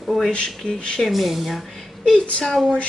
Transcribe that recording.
Łyżki siemienia. I całość.